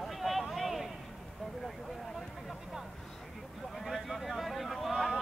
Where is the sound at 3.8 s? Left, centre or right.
Centre.